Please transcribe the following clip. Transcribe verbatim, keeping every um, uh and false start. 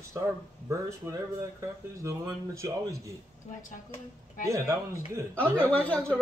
Starburst, whatever that crap is, the one that you always get. The white chocolate one? Yeah, that one's good. Okay, white chocolate.